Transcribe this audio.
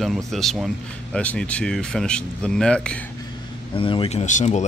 Done with this one. I just need to finish the neck and then we can assemble